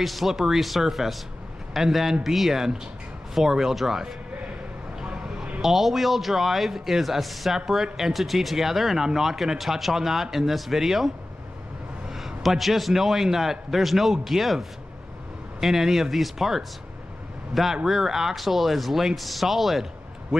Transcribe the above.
Slippery surface, and then be in four-wheel drive. All-wheel drive is a separate entity together, and I'm not going to touch on that in this video. But just knowing that there's no give in any of these parts. That rear axle is linked solid with